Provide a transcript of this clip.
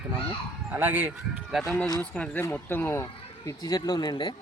అలాగే గతంలో చూసుకున్నట్లయితే మొత్తము పిచ్చి చెట్లు ఉండే.